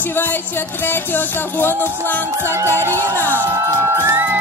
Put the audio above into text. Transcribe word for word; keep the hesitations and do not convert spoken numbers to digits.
Відпочиваюча третього загону Планца Каріна.